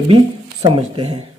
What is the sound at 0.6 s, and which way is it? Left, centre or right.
Speech, right.